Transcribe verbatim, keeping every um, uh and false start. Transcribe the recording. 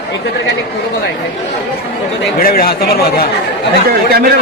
एकत्र काय एक फोटो बघायचा. फोटो. विडा विडा, हा समोर बघा. कॅमेरा.